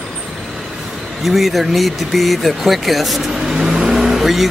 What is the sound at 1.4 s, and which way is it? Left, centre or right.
Speech, centre.